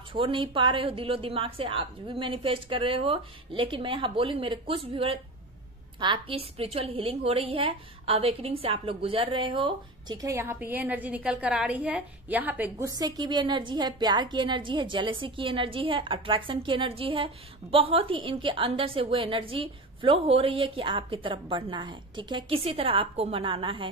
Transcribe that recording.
छोड़ नहीं पा रहे हो दिलो दिमाग से, आप भी मैनिफेस्ट कर रहे हो। लेकिन मैं यहाँ बोलूंगी मेरे कुछ व्यूअर आपकी स्पिरिचुअल हीलिंग हो रही है, अवेकनिंग से आप लोग गुजर रहे हो, ठीक है। यहाँ पे ये एनर्जी निकल कर आ रही है। यहाँ पे गुस्से की भी एनर्जी है, प्यार की एनर्जी है, जेलेसी की एनर्जी है, अट्रैक्शन की एनर्जी है। बहुत ही इनके अंदर से वो एनर्जी फ्लो हो रही है कि आपकी तरफ बढ़ना है, ठीक है, किसी तरह आपको मनाना है।